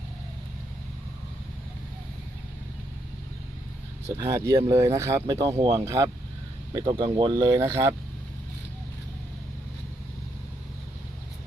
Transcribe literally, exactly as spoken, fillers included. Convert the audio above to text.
สภาพเยี่ยมเลยนะครับ ไม่ต้องห่วงครับ ไม่ต้องกังวลเลยนะครับ